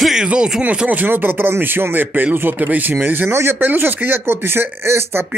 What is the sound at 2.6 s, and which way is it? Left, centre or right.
Speech, right.